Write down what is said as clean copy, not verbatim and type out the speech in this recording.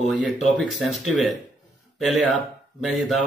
ये topic sensitive है। पहले आप, मैं ये दावा।